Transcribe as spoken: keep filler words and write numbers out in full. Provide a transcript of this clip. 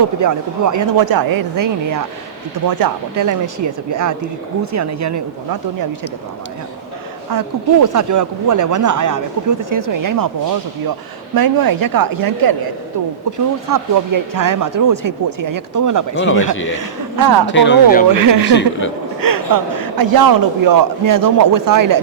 ပြပြလေကိုဖြိုးကအရင်သဘောကျတယ်ဒီဇိုင်းလေးကဒီသဘောကျပါပေါ့ talent လည်းရှိရဆိုပြီးအဲ့ဒါဒီကူကူစီအောင်နဲ့ရန်လွင်ဦးပေါ့နော်သူနှစ်ယောက်ရွေးချယ်ပြသွားပါတယ်ဟုတ်အာကိုကိုကိုစပြောတော့ကိုကိုကလည်းဝမ်းသာအားရပဲကိုဖြိုးသီချင်းဆိုရင်ရိုက်မှာပေါ့ဆိုပြီးတော့မိုင်းပြောရင်ရက်ကအရန်ကက်နေတယ်သူကိုဖြိုးစပြောပြီးဂျားထဲမှာသူတို့ကိုချိတ်ဖို့အချိန်ကရက်သုံးရက်လောက်ပဲ သုံးရက်လောက်ပဲရှိတယ် အဲ့ဒါအကုန်လုံးကို မရှိဘူးလို့ ဟုတ်အရအောင်လုပ်ပြီးတော့အမြန်ဆုံးပေါ့အဝတ်စားတွေလည်း။